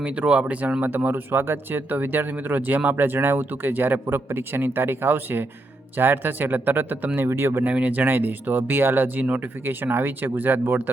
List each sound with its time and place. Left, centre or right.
0.0 s speech: centre
7.2 s speech: right
7.6 s speech: right
9.6 s speech: right